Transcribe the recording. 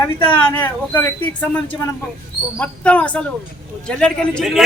కవిత అనే ఒక వ్యక్తికి సంబంధించి మనం మొత్తం అసలు జల్లెడికి నుంచి.